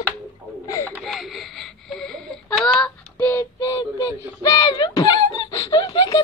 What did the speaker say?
Alô, Pedro, Pedro, fica.